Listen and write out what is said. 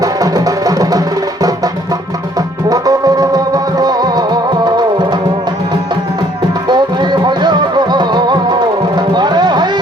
ও নুনুর বাবা গো, ও কি হলো গো? আরে।